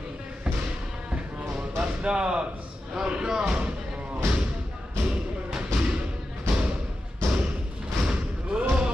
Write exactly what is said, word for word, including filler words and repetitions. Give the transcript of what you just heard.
Oh, Tabs Dubs. Oh.